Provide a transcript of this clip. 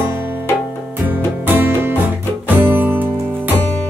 (no speech)